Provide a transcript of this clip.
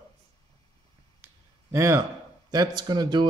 Now, that's going to do